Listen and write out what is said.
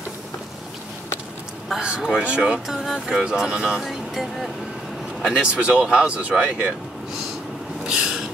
すごいでしょ？ Goes on and on. And this was all houses right here.